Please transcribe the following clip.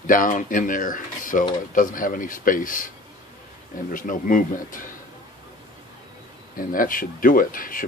down in there so it doesn't have any space and there's no movement. And that should do it. Should